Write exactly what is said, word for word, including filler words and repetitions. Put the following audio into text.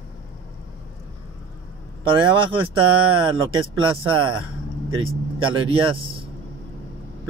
Para allá abajo está lo que es Plaza Galerías.